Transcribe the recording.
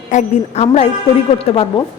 একদিন আমরাই তৈরি করতে পারবো।